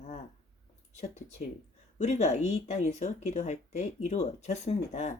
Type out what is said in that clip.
쇼트 7. 우리가 이 땅에서 기도할 때 이루어졌습니다.